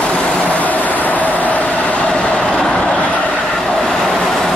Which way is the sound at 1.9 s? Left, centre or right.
Left.